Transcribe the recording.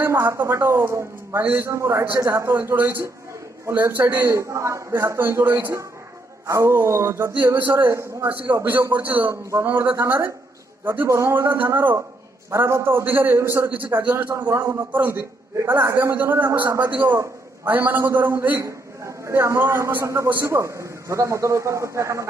ମୋ ହାତ ଫାଟ ଭାଙ୍ଗି ଦେଇଛନ୍ତି। ମୋ ରାଇଟ୍ ସାଇଡ୍ ହାତ ଇଞ୍ଜୁର୍ଡ ହେଇଛି, ମୋ ଲେଫ୍ଟ ସାଇଡ୍ ବି ହାତ ଇଞ୍ଜୁର୍ଡ ହେଇଛି। ଆଉ ଯଦି ଏ ବିଷୟରେ ମୁଁ ଆସିକି ଅଭିଯୋଗ କରିଛି ବ୍ରହ୍ମବର୍ଦା ଥାନାରେ, ଯଦି ବ୍ରହ୍ମବର୍ଦା ଥାନାର ଭାରପ୍ରାପ୍ତ ଅଧିକାରୀ ଏ ବିଷୟରେ କିଛି କାର୍ଯ୍ୟାନୁଷ୍ଠାନ ଗ୍ରହଣ ନ କରନ୍ତି, ତାହେଲେ ଆଗାମୀ ଦିନରେ ଆମ ସାମ୍ବାଦିକ ଭାଇମାନଙ୍କ ଦ୍ୱାରା ମୁଁ ନେଇକି ଏଠି ଆମ ଅନଶନରେ ବସିବୁ। ଆଉ ମଦ ବେପାର କରୁଥିବା।